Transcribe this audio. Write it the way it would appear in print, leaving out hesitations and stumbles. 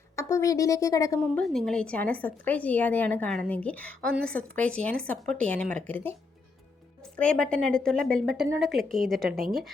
അപ്പോൾ വീഡിയോയിലേക്ക് കടക്കും മുമ്പ് നിങ്ങൾ ഈ ചാനൽ സബ്സ്ക്രൈബ് ചെയ്യാതെയാണ് കാണുന്നതെങ്കിൽ ഒന്ന് സബ്സ്ക്രൈബ് ചെയ്യാനും സപ്പോർട്ട് ചെയ്യാനും മറക്കരുത്. സബ്സ്ക്രൈബ് ബട്ടൺ അടുത്തുള്ള ബെൽ ബട്ടണോട് ക്ലിക്ക് ചെയ്തിട്ടുണ്ടെങ്കിൽ